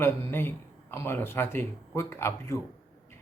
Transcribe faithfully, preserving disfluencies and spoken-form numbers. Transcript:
નહીં, અમારા સાથે કોઈક આપજો.